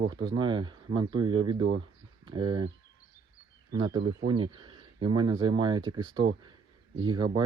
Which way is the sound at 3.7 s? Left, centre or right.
Centre.